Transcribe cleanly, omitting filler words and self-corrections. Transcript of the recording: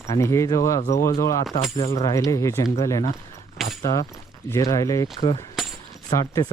आणि हे जवळजवळ आता आपल्याला राहिले हे जंगल आहे ना, आता जे राहिले एक 60 ते